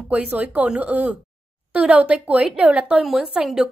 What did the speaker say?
Quấy rối cô nữa ư? Từ đầu tới cuối đều là tôi muốn giành được.